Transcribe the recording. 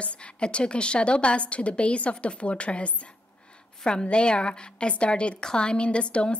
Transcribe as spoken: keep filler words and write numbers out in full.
I took a shuttle bus to the base of the fortress. From there, I started climbing the stone.